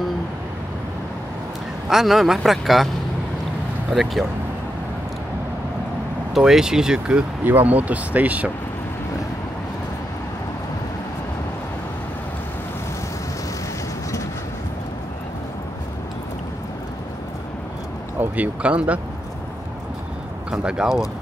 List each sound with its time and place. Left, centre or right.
1.9 s a man's voice: centre
3.9 s a man's voice: centre
6.3 s speech: centre
7.4 s speech: right
18.2 s speech: centre
20.5 s speech: centre